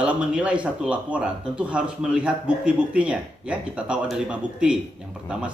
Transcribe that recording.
Dalam menilai satu laporan tentu harus melihat bukti-buktinya. Ya, kita tahu ada 5 bukti. Yang pertama